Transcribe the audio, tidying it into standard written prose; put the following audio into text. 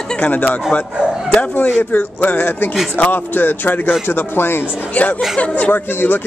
Kind of dogs. But definitely if you're, I think he's off to try to go to the planes. Yeah. Sparky, you looking?